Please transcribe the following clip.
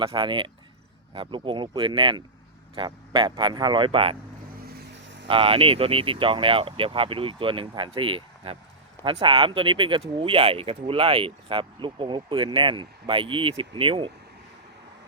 ราคานี้ ครับลูกวงลูกปืนแน่น ครับ8,500 บาท นี่ตัวนี้ติดจองแล้ว เดี๋ยวพาไปดูอีกตัวหนึ่ง1,400ครับ1,300ตัวนี้เป็นกระทู้ใหญ่กระทู้ไล่ครับ ลูกปงลูกปืนแน่นใบ20 นิ้ว